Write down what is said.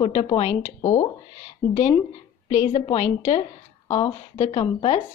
Put a point O, then place the pointer of the compass.